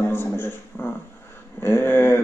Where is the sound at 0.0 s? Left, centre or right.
Left.